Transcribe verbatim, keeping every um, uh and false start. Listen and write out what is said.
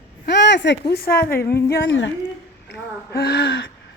Ah, c'est cool ça, c'est mignonne là. Ah.